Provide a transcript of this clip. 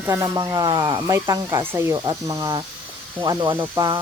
Ka ng mga may tangka sa'yo at mga kung ano-ano pa.